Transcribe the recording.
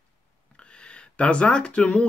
Da sagte